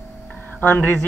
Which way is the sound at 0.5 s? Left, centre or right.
Left.